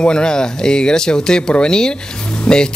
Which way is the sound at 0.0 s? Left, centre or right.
Centre.